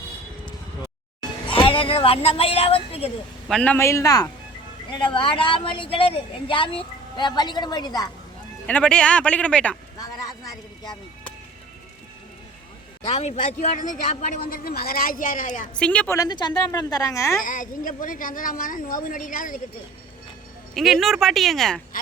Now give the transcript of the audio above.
வண்ண மயிலாக வந்துருக்குது. வண்ண மயில் தான். என்னோட வாடாமல்லி கிளறு என் சாமி பள்ளிக்கூடம் போயிட்டுதான். என்ன பாட்டி? ஆ, பள்ளிக்கூடம் போயிட்டான். மகராசனா இருக்குது சாமி. சாமி பசியோட இருந்து சாப்பாடு வந்துடுது மகராசியாராயா. சிங்கப்பூர்லேருந்து சந்திராம்பரம் தராங்க. சிங்கப்பூர் சந்திரமான நோவு நொடி இல்லாத இருக்குது. இங்கே இன்னொரு பாட்டி எங்க?